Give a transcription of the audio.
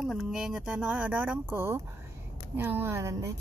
Mình nghe người ta nói ở đó đóng cửa, nhưng mà mình đi.